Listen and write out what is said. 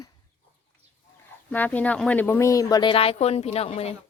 มาพี่น้องมื้อนี้บ่มีบ่ได้หลายคนพี่น้องมื้อนี้